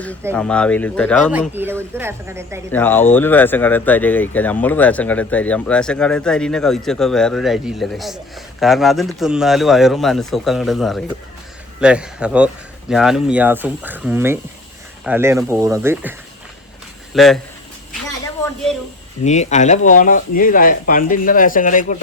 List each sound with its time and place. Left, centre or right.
0.3 s speech: centre
2.7 s speech: centre
17.2 s speech: centre
19.2 s speech: left